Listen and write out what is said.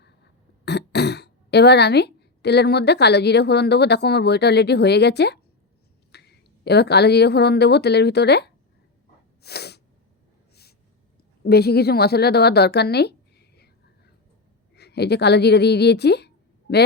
এবার আমি তেলের মধ্যে কালো জিরে ফোড়ন দেবো। দেখো আমার বড়িটা অলরেডি হয়ে গেছে। এবার কালো জিরে ফোড়ন দেবো তেলের ভিতরে। বেশি কিছু মশলা দেওয়ার দরকার নেই। এই যে কালো জিরে দিয়ে দিয়েছি।